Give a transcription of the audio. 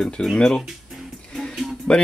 Into the middle. But